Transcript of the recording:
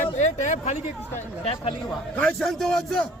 Tab खाली घे, tab खाली. काय शांत व्हायचं?